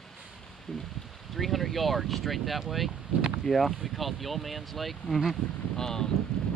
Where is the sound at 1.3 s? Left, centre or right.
Centre.